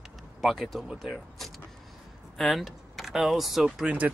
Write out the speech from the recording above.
bucket over there. And I also printed